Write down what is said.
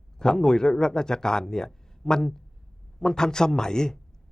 ของหน่วยราชการเนี่ยมันทันสมัย